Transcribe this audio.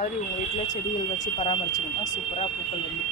மாதிரி உங்கள் வீட்டில் செடிகள் வச்சு பராமரிச்சிங்கன்னா சூப்பராக பூக்கள் வந்து.